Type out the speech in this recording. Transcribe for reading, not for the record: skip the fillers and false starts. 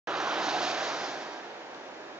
(no speech)